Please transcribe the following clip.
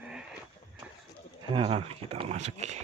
Nah, kita masuk.